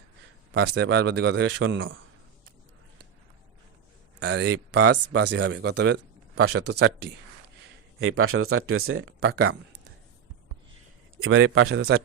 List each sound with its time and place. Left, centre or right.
0.5 s speech: right
4.2 s speech: right
7.9 s speech: right
11.2 s speech: right